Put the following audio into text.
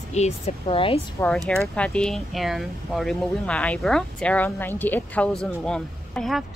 Is the price for hair cutting and for removing my eyebrow. It's around 98,000 won. I have